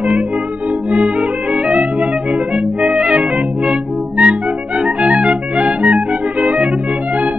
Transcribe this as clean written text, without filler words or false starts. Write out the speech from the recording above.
(no speech)